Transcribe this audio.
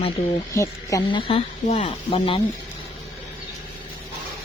มาดูเห็ดกันนะคะ ว่าวันนั้น